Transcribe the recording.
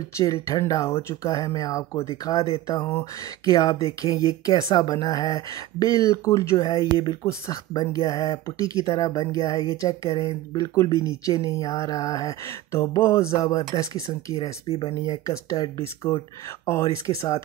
Chill ठंडा हो चुका है। मैं आपको दिखा देता हूँ कि आप देखें ये कैसा बना है। बिल्कुल जो है ये बिल्कुल सख्त बन गया है, पुट्टी की तरह बन गया है। ये चेक करें, बिल्कुल भी नीचे नहीं आ रहा है। तो बहुत ज़बरदस्त किस्म की रेसिपी बनी है कस्टर्ड बिस्कुट और इसके साथ।